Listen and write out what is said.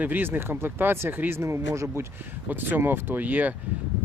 В різних комплектаціях, різними може бути. От в цьому авто є.